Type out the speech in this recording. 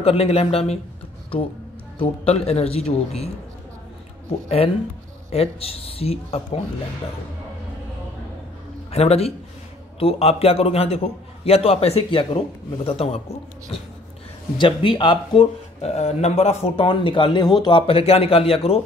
कर लेंगे लैम्डा में, तो टोटल एनर्जी जो होगी वो NHC upon lambda होगी, है ना बेटा जी। तो आप क्या करोगे, यहाँ देखो, या तो आप ऐसे किया करो, मैं बताता हूँ आपको। जब भी आपको number of photon निकालने हो तो आप पहले क्या निकाल लिया करो?